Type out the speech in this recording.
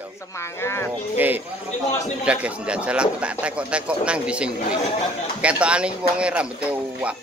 Semangat. Oke. Udah guys, njajal aku tak tekok-tekok nang ndi sing duwe. Ketokane iki wonge rambute.